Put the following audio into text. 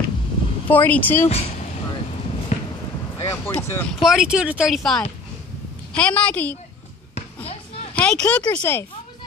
42. Alright. I got 42. 42 to 35. Hey, Micah. Hey, Cooker safe.